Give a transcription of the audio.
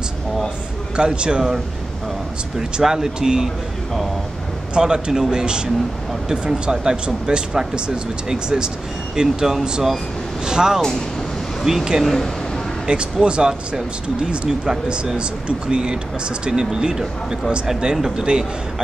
Of culture, spirituality, product innovation, or different types of best practices which exist in terms of how we can expose ourselves to these new practices to create a sustainable leader. Because at the end of the day, I